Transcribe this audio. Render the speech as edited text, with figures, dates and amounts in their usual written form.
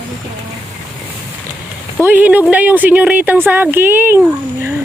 Uy, hinog na yung senyoritang saging.